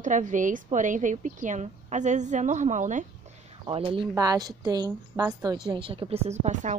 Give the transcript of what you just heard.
Outra vez, porém veio pequeno. Às vezes é normal, né? Olha, ali embaixo tem bastante, gente. Aqui eu preciso passar.